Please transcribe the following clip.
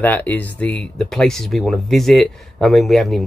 That is the places we want to visit. I mean, we haven't even